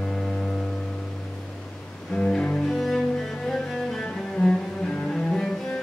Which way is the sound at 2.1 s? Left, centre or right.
Centre.